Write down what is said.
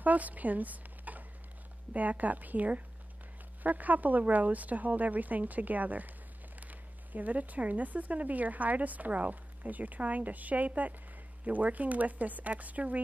Clothespins back up here for a couple of rows to hold everything together. Give it a turn. This is going to be your hardest row because you're trying to shape it. You're working with this extra.